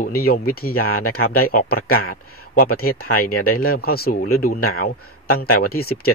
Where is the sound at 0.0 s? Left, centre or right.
Left.